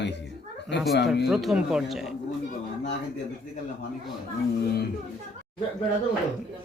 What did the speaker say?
নাস্তার প্রথম পর্যায়ে।